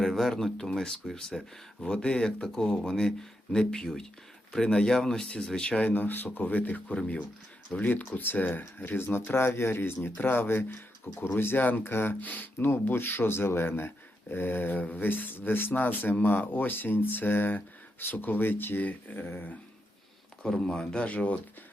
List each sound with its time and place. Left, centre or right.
0.0 s speech: centre; by 12.1 s left
12.2 s speech: left
20.4 s speech: centre